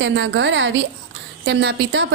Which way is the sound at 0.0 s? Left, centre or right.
Right.